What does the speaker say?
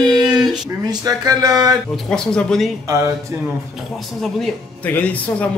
Mimiche la calotte. Oh, 300 abonnés. Ah, t'es non. 300 abonnés. T'as gagné 100 abonnés.